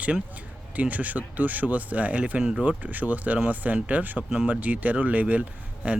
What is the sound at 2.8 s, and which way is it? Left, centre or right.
Speech, right.